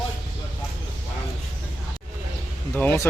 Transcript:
Domo.